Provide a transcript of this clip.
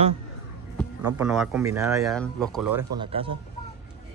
No, pues no va a combinar allá los colores con la casa.